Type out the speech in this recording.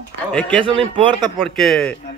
Es que eso no importa porque...